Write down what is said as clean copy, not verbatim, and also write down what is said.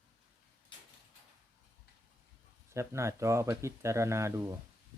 แคปหน้าจอเอาไปพิจารณาดู